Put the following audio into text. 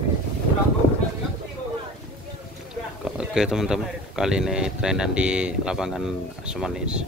Oke teman-teman, kali ini trainan di lapangan Asmanis.